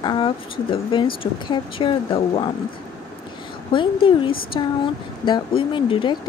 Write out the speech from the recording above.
Up to the vents to capture the warmth. When they reached town, the women directed.